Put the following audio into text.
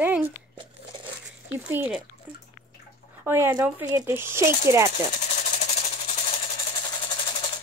Then you feed it. Oh yeah, don't forget to shake it at them.